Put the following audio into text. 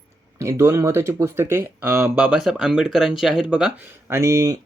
हे दोन महत्त्वाची पुस्तके बाबासाहेब आंबेडकरांची आहेत बघा. आणि